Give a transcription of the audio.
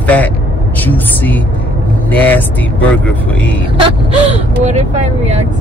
Fat, juicy, nasty burger for Eid. What if I react